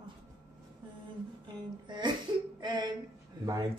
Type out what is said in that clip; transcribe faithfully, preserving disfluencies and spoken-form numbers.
N N N N. Nine.